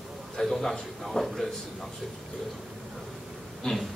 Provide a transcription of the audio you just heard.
台东大学，然后我们认识，然后所以组这个团。